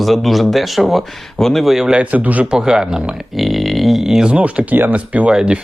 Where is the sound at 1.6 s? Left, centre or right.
Centre.